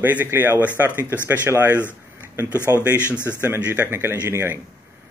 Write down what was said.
Basically, I was starting to specialize into foundation system and geotechnical engineering.